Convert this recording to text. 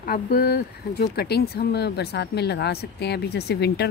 अब जो कटिंग्स हम बरसात में लगा सकते हैं, अभी जैसे विंटर।